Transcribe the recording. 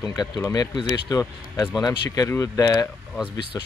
Ettől a mérkőzéstől, ez ma nem sikerült, de az biztos,